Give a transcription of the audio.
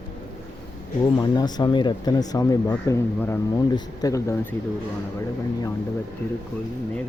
ஓம் அண்ணாசாமி ரத்தனசாமி பாக்கியகுமாரன் 3 சித்தர்கள் தவம் செய்து உருவான வடபழனி ஆண்டவர் திருக்கோயில்.